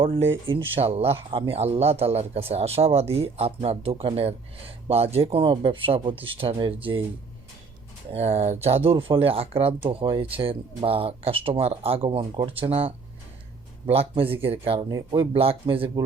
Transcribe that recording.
পড়লে ইনশাল্লাহ আমি আল্লাহ তাআলার কাছে আশাবাদী আপনার দোকানের বা যে কোনো ব্যবসা প্রতিষ্ঠানের যেই জাদুর ফলে আক্রান্ত হয়েছেন বা কাস্টমার আগমন করছে না ব্ল্যাক ম্যাজিকের কারণে, ওই ব্ল্যাক ম্যাজিকগুলো।